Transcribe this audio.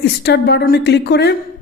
Start বাটনে click করে।